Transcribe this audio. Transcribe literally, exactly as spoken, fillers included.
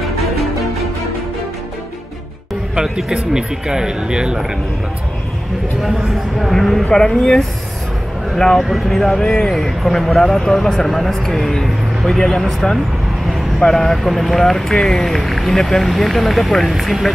Para ti, ¿qué significa el Día de la Remembranza? Mm, para mí es la oportunidad de conmemorar a todas las hermanas que hoy día ya no están, para conmemorar que independientemente por el simple